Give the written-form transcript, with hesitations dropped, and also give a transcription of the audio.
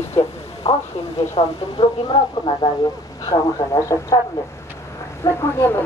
282 roku nadaje książę Leszek Czarny. My płyniemy.